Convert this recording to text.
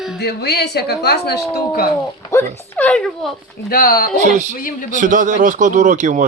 Дивись, яка класна штука. Спанч Боб. Да, о, своїм любимим. Сюди розклад уроків можна.